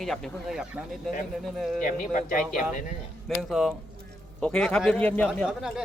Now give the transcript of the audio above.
ขยับอย่าเพิ่งขยับนะนิดนึงนิดนึงนิดนึง แจ่มนี่ปัจจัยแจ่มเลยนะเนี่ย หนึ่งสอง โอเคครับเยี่ยมเยี่ยมเยี่ยมเยี่ยม